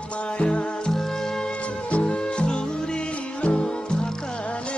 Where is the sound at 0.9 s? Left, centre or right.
Centre.